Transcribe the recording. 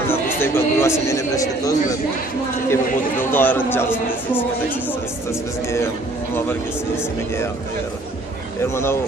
Nebus taip, kad buriuosim vieni prieš kitus, bet kaip bebūtų, dėl to yra didžiausias liūdesys, kad tas visgi nuovargis įsibėgėjo. Ir manau,